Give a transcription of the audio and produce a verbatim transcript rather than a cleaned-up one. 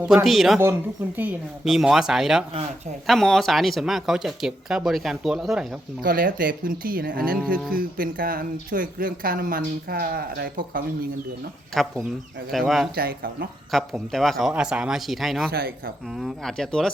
พื้นที่เนาะ ตำบลทุกพื้นที่นะครับ มีหมออาสาอยู่แล้ว อ่าใช่ ถ้าหมออาสานี่ส่วนมากเขาจะเก็บค่าบริการตัวละเท่าไหร่ครับคุณหมอ ก็แล้วแต่พื้นที่นะอันนั้นคือคือเป็นการช่วยเรื่องค่าน้ำมันค่าอะไรพวกเขาไม่มีเงินเดือนเนาะ ครับผม เราก็ แต่ว่า ต้องเห็นใจเขาเนาะ ครับผมแต่ว่าเขาอาสามาฉีดให้เนาะ ใช่ครับ อ๋ออาจจะตัวละ